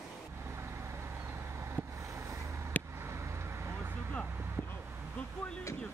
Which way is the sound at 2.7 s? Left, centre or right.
Left.